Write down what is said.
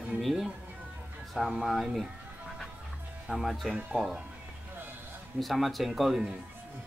Mie sama ini, sama jengkol. Ini sama jengkol ini.